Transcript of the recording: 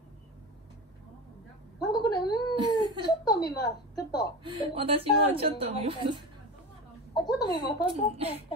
韓国の、ちょっと見ます。ちょっと。私もちょっと見ます。あ、ちょっと見ます。本当。